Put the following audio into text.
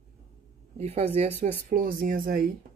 De fazer as suas florzinhas aí.